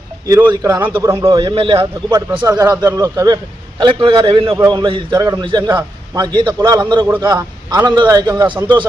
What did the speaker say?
ఈరోజు ఇక్కడ అనంతపురంలో ఎమ్మెల్యే దగ్గుబాటి ప్రసాద్ గారి ఆధ్వర్యంలో కలెక్టర్ గారి రెవెన్యూ భవన్లో ఇది జరగడం నిజంగా మా గీత కులాలందరూ కూడా ఆనందదాయకంగా సంతోషంగా.